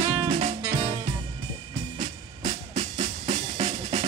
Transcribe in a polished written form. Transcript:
(no speech)